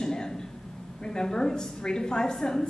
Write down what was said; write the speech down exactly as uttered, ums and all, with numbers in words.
In. Remember, it's three to five sentences.